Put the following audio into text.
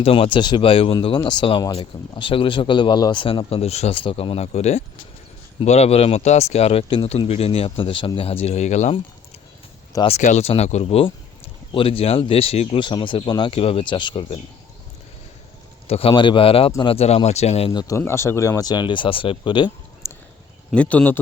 তো মাছ চাষি ভাই ও বন্ধুগণ, আসসালামু আলাইকুম। আশা করি সকলে ভালো আছেন। আপনাদের সুস্বাস্থ্য কামনা করে বরাবরের মতো আজকে আরও একটি নতুন ভিডিও নিয়ে আপনাদের সামনে হাজির হয়ে গেলাম। তো আজকে আলোচনা করব অরিজিনাল দেশি গুলশা মাছের পোনা কীভাবে চাষ করবেন। তো খামারি ভাইয়েরা, আপনারা যারা আমার চ্যানেল নতুন, আশা করি আমার চ্যানেলটি সাবস্ক্রাইব করে নিত্য নতুন।